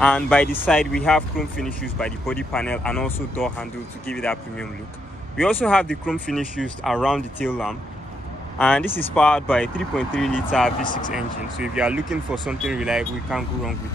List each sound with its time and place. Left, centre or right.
0.0 s speech: centre
10.8 s speech: centre
11.1 s speech: centre